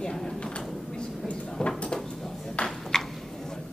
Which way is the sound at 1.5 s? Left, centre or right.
Left.